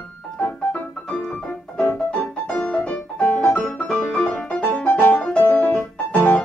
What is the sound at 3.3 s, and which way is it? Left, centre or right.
Piano, left.